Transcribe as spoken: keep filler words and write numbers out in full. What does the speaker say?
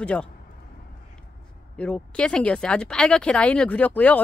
그죠? 이렇게 생겼어요. 아주 빨갛게 라인을 그렸고요.